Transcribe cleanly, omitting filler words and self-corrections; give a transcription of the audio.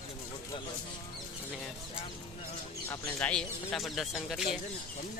અને આપણે જઈએ, ફટાફટ દર્શન કરીએ.